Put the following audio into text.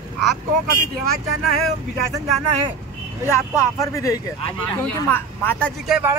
आपको कभी देवास जाना है, बीजासन जाना है तो ये आपको ऑफर भी देंगे, क्योंकि माता जी के बारे।